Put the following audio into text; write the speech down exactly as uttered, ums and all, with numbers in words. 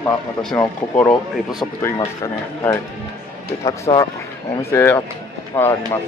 まあ、私の心不足といいますかね。はい。で、たくさんお店あります。